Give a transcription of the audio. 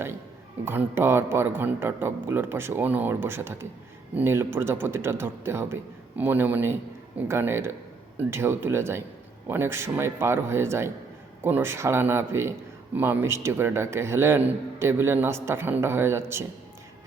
ঘণ্টার পর ঘণ্টা টবগুলোর পাশে অনড় বসে থাকে। নীল প্রজাপতিটা ধরতে হবে, মনে মনে গানের ঢেউ তুলে যায়। অনেক সময় পার হয়ে যায়, কোনো সাড়া না পেয়ে মা মিষ্টি করে ডাকে, হেলেন, টেবিলে নাস্তা ঠান্ডা হয়ে যাচ্ছে।